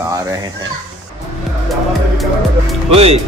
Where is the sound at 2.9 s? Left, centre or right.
Right.